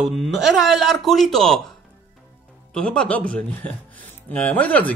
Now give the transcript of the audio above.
No, era El Arcolito! To chyba dobrze, nie? Moi drodzy,